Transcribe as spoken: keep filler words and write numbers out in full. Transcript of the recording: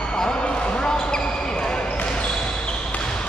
打到我们让他多去了。